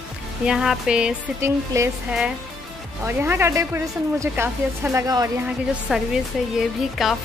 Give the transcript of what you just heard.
यहाँ पे sitting place है और यहाँ का डेकोरेशन मुझे काफ़ी अच्छा लगा और यहाँ की जो सर्विस है ये भी काफ़ी।